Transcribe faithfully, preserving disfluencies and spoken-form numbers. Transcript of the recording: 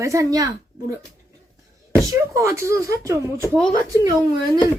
왜 샀냐? 뭐래 쉬울 것 같아서 샀죠. 뭐 저 같은 경우에는.